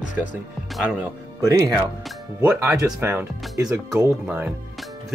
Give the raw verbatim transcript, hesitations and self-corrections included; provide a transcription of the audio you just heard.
Disgusting. I don't know. But anyhow, what I just found is a gold mine.